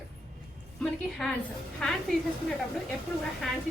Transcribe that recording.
మనకి హ్యాండ్స్ తీసేసుకునేటప్పుడు ఎప్పుడు కూడా హ్యాండ్స్.